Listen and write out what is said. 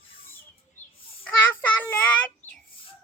কাঁচা নেট।